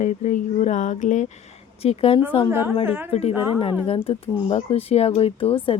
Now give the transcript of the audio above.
ಇದ್ರೆ ಇವ್ರು ಆಗಲೇ ಚಿಕನ್ ಸಾಂಬಾರು ಮಾಡಿ ಇಟ್ಬಿಟ್ಟಿದ್ದಾರೆ. ನನಗಂತೂ ತುಂಬ ಖುಷಿಯಾಗೋಯ್ತು.